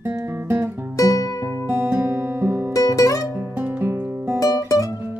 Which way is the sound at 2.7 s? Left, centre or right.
Left.